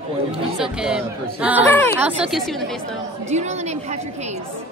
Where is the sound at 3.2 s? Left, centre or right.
Centre.